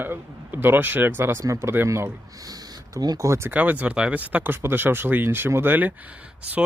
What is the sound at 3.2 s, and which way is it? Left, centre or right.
Speech, right.